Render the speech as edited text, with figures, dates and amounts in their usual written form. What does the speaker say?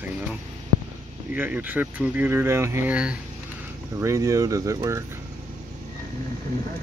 You got your trip computer down here. The radio, does it work?